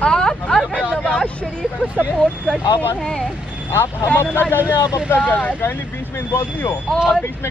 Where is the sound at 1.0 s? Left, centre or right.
Left.